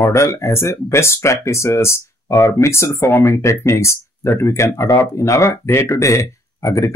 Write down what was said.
Model as a best practices or mixed farming techniques that we can adopt in our day-to-day agriculture.